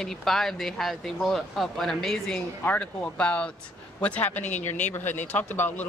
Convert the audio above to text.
95, they wrote up an amazing article about what's happening in your neighborhood, and they talked about little